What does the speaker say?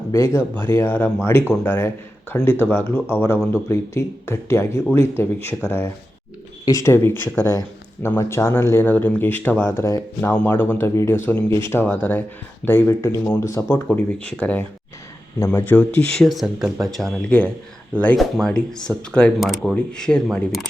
ಬೇಗ ಪರಿಹಾರ ಮಾಡಿಕೊಂಡರೆ ಖಂಡಿತವಾಗಲೂ ಅವರ ಒಂದು ಪ್ರೀತಿ ಗಟ್ಟಿಯಾಗಿ ಉಳಿಯುತ್ತೆ ವೀಕ್ಷಕರೇ. ಇಷ್ಟೇ ವೀಕ್ಷಕರೇ, ನಮ್ಮ ಚಾನಲ್ ಏನಾದರೂ ನಿಮಗೆ ಇಷ್ಟವಾದರೆ, ನಾವು ಮಾಡುವಂಥ ವೀಡಿಯೋಸು ನಿಮಗೆ ಇಷ್ಟವಾದರೆ ದಯವಿಟ್ಟು ನಿಮ್ಮ ಒಂದು ಸಪೋರ್ಟ್ ಕೊಡಿ ವೀಕ್ಷಕರೇ. ನಮ್ಮ ಜ್ಯೋತಿಷ್ಯ ಸಂಕಲ್ಪ ಚಾನಲ್ಗೆ ಲೈಕ್ ಮಾಡಿ, ಸಬ್ಸ್ಕ್ರೈಬ್ ಮಾಡಿಕೊಳ್ಳಿ, ಶೇರ್ ಮಾಡಿ ವೀಕ್ಷಕರೇ.